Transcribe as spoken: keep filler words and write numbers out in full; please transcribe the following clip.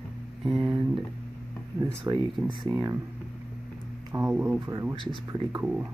And this way you can see them all over, which is pretty cool.